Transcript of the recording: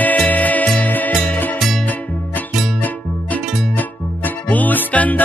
Buscando.